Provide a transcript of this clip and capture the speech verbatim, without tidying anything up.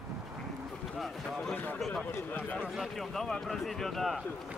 Хорош, Артем, давай Бразилию, да.